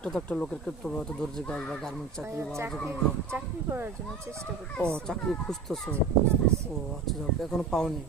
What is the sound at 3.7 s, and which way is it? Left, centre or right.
Speech, right.